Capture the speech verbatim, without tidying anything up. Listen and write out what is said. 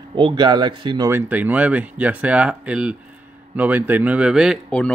O Galaxy noventa y nueve, ya sea el noventa y nueve B o